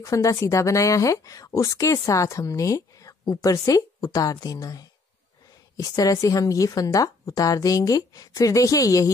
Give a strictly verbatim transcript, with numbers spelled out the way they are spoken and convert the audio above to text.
फंदा सीधा बनाया है उसके साथ हमने ऊपर से उतार देना है। इस तरह से हम ये फंदा उतार देंगे। फिर देखिए यही।